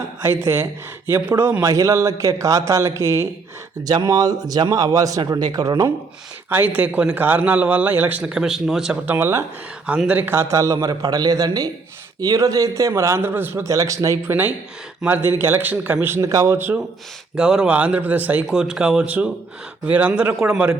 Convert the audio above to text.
అయితే ఎప్పుడో మహిళలకి ఖాతాలకి జమ అవ్వాల్సినటువంటి యొక్క రుణం అయితే కొన్ని కారణాల వల్ల election commission no చెప్పడం వల్ల అందరి ఖాతాల్లో మరి పడలేదండి. ఈరోజు అయితే మరి ఆంధ్రప్రదేశ్ ప్రభుత్వం ఎలక్షన్ అయిపోయినాయి. మరి దీనికి ఎలక్షన్ కమిషన్ కావచ్చు, గౌరవ ఆంధ్రప్రదేశ్ హైకోర్టు కావచ్చు, వీరందరూ కూడా మరి.